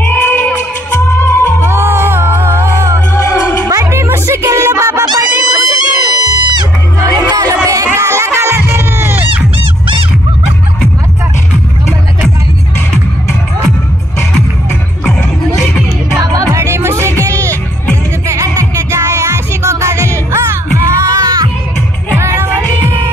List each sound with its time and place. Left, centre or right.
0.0 s music: left
1.6 s music: right
3.1 s music: left
3.6 s music: right
5.0 s music: right
5.3 s music: right
16.2 s music: right